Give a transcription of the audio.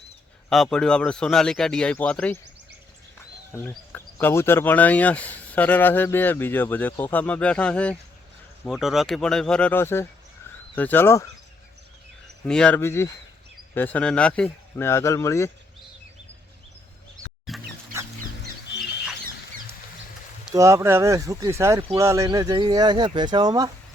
આ પડ્યું આપણે સોનાલિકા ડીઆઈ 35. અને કબૂતર પણ અહીંયા સરેરા છે બે, બીજો બધે ખોખામાં બેઠા છે. મોટો રોકી પણ અહીં ફરેલો છે. તો ચલો, નિયાર બીજી ભેંસોને નાખી અને આગળ મળીએ. તો આપણે હવે સૂકી સાર પૂળા લઈને જઈ રહ્યા છે ભેંસાઓમાં.